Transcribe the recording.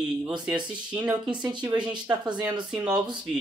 E você assistindo é o que incentiva a gente a estar fazendo assim novos vídeos.